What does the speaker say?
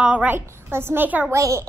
All right, let's make our way